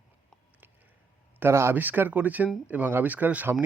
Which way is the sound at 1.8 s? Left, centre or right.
Right.